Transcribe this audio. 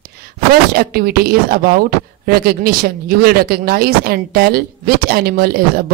First activity is about recognition. You will recognize and tell which animal is a